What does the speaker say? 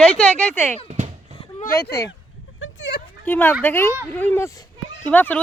গেছে গেছে গেছে। কি মাছ দেখি? রুই মাছ। কি মাছ?